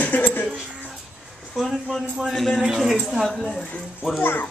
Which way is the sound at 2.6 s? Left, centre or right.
Centre.